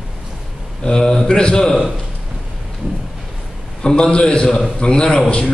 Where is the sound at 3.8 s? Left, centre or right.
Left.